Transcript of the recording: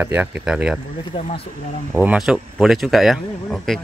Ya, kita lihat. Boleh kita masuk ke dalam. Oh, masuk boleh juga ya. Boleh, boleh. Oke.